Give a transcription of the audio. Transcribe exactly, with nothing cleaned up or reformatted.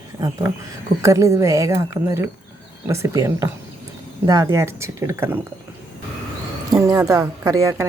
അപ്പോൾ കുക്കറിൽ ഇത് വേഗം ആക്കുന്നൊരു റെസിപ്പിയാണ് കേട്ടോ. ഇതാദ്യം അരച്ചിട്ടെടുക്കാം നമുക്ക്. പിന്നെ അതാ കറിയാക്കാൻ.